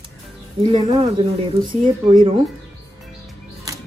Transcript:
இல்லைன்னா அதனுடைய ருசியே போயிடும்.